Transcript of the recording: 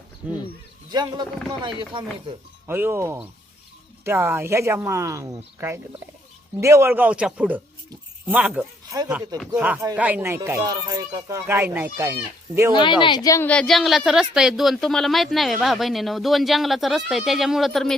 जंगलातच म्हणायचे थांब इथं. अयो, त्या ह्याच्या मग काय ग बाई, देवळगावच्या पुढं माग. हाय का तिथं घर? हाय का? हा, काय नाही, काय कुठलं दार हाय का काय? काय नाही, काय नाही. नाही नाही, देवळगावच्या. जंगलाचा रस्ता आहे दोन, तुम्हाला माहित नाही भाऊ बहिणीनं, दोन जंगलाचा रस्ता आहे, त्याच्यामुळे तर मी.